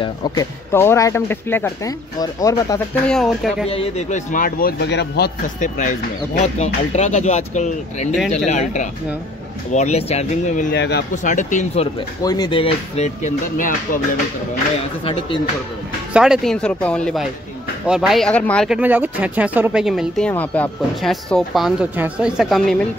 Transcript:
Okay, तो और item display करते हैं और बता सकते हो भैया और क्या क्या? भैया ये देख लो, स्मार्ट वॉच वगैरह बहुत सस्ते प्राइस में, बहुत कम। अल्ट्रा का जो आजकल ट्रेंडिंग चल रहा है, ultra wireless charging में मिल जाएगा आपको 350 रुपये। कोई नहीं देगा इस रेट के अंदर, मैं आपको अवेलेबल करवाऊंगा यहाँ से 350 रुपये में। 350 रुपये ओनली भाई। और भाई अगर मार्केट में जाओगे 600-600 रुपये की मिलती है वहाँ पे आपको, 600, 500, 600, इससे कम नहीं मिलती।